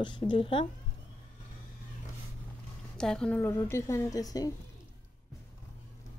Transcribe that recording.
দেখা। তা এখন হলো রুটি খাই নিতেছি।